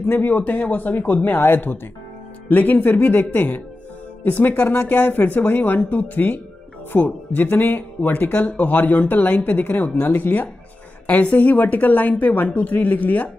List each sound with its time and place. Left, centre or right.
0.1 s speech: left
1.4 s speech: left
2.5 s speech: left